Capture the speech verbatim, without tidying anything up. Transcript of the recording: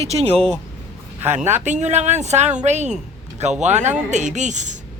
Nyo, hanapin nyo lang ang Sunrain, gawa ng Davis.